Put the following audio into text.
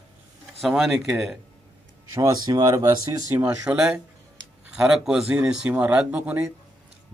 زمانی که شما سیما رو بستید، سیما شله، خرک و زیر این سیما رد بکنید.